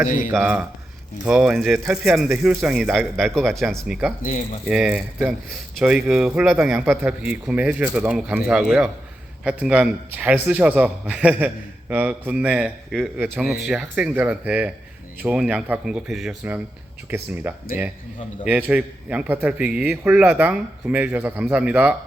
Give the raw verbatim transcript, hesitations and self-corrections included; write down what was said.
작아지니까 더 이제 탈피하는데 효율성이 날 것 같지 않습니까? 네, 맞습니다. 예, 하여튼 저희 그 홀라당 양파 탈피기 구매해 주셔서 너무 감사하고요. 하여튼간 잘 쓰셔서 어, 군내 그, 그 정읍시 네. 학생들한테 좋은 양파 공급해 주셨으면 좋겠습니다. 네, 예. 감사합니다. 예, 저희 양파 탈피기 홀라당 구매해 주셔서 감사합니다.